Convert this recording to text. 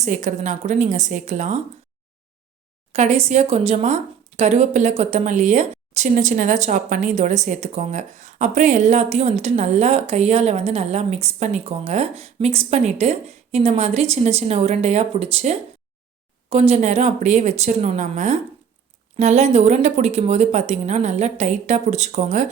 சேர்க்கறதுனா கூட நீங்கள் சேர்க்கலாம். கடைசியாக கொஞ்சமாக கருவேப்பிலை கொத்தமல்லியை சின்ன சின்னதாக சாப் பண்ணி இதோட சேர்த்துக்கோங்க. அப்புறம் எல்லாத்தையும் வந்துட்டு நல்லா கையால் வந்து நல்லா மிக்ஸ் பண்ணிக்கோங்க. மிக்ஸ் பண்ணிவிட்டு இந்த மாதிரி சின்ன சின்ன உருண்டையாக பிடிச்சி கொஞ்ச நேரம் அப்படியே வச்சிடணும். நம்ம நல்லா இந்த உருண்டை பிடிக்கும்போது பார்த்திங்கன்னா நல்லா டைட்டாக பிடிச்சிக்கோங்க.